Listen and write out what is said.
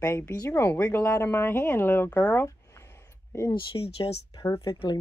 Baby, you're going to wiggle out of my hand, little girl. Isn't she just perfectly